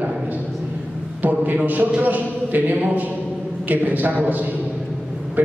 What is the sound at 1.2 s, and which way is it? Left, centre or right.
A man's voice, right.